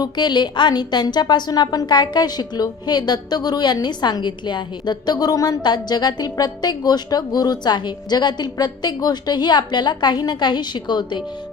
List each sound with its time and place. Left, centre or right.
0.0 s a woman's voice: left